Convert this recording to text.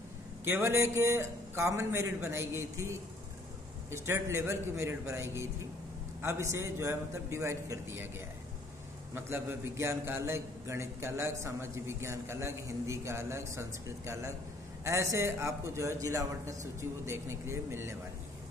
केवल एक common merit बनाई गई थी, स्टेट लेवल की मेरिट बनाई गई थी। अब इसे जो है मतलब डिवाइड कर दिया गया है, मतलब विज्ञान का अलग, गणित का अलग, सामाजिक विज्ञान का अलग, हिंदी का अलग, संस्कृत का अलग, ऐसे आपको जो है जिला आवंटन सूची वो देखने के लिए मिलने वाली है।